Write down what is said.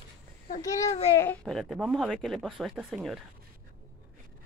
No quiero ver. Espérate, vamos a ver qué le pasó a esta señora.